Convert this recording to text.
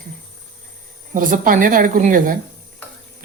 जरासं पाण्यात ॲड करून घ्यायचं आहे.